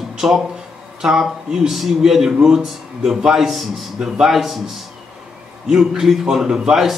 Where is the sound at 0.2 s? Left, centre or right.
Centre.